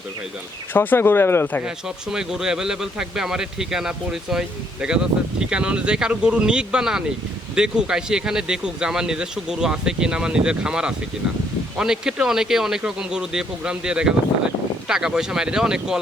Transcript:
ভাইজান। সবসময় গরু অ্যাভেলেবল থাকে? হ্যাঁ, সবসময় গরু অ্যাভেলেবেল থাকবে। আমার ঠিকানা পরিচয় দেখা যাচ্ছে, ঠিকানা অনুযায়ী কারো গরু নিক বা না নিক, দেখুক আইসি এখানে দেখুক যে আমার নিজস্ব গরু আছে কিনা, আমার নিজের খামার আছে কিনা। অনেক ক্ষেত্রে অনেকে অনেক রকম গরু দিয়ে প্রোগ্রাম দিয়ে দেখা যাচ্ছে যে টাকা পয়সা মারি দেয়, অনেক কল।